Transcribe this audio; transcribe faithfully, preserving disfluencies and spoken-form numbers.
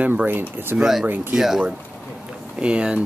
Membrane. It's a Right, membrane keyboard. Yeah. And.